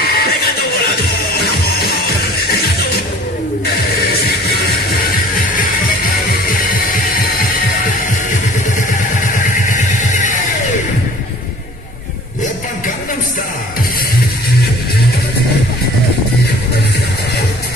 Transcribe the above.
오빤 강남스타일.